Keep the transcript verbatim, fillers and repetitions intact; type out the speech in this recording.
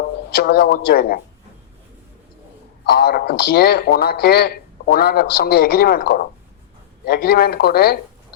চলে যাও উজ্জয়িনে, আর গিয়ে ওনাকে ওনার সঙ্গে এগ্রিমেন্ট করো। এগ্রিমেন্ট করে।